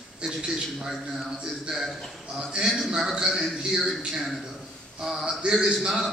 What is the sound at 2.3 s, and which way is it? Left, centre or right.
A man's voice, centre.